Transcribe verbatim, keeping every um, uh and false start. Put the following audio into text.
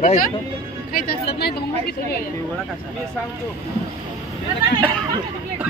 खायचं असलं नाही तर मग. मी सांगतो.